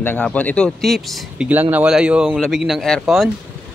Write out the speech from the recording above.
Magandang hapon. Ito, tips. Biglang nawala yung lamig ng aircon.